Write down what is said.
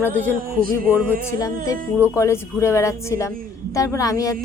আমরা দুজন খুবই বোর হচ্ছিলাম, তাই পুরো কলেজ ঘুরে বেড়াচ্ছিলাম। তারপর আমি আর